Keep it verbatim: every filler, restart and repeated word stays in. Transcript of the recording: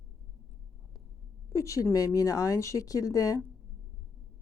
üç ilmeğim yine aynı şekilde.